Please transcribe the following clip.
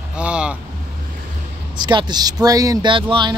It's got the spray-in bed liner.